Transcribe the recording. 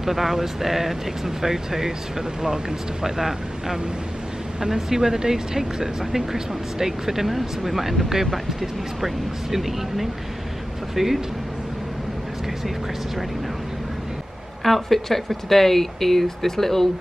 Of hours there, take some photos for the vlog and stuff like that, and then see where the day takes us. I think Chris wants steak for dinner, so we might end up going back to Disney Springs in the evening for food. Let's go see if Chris is ready now. Outfit check for today is this little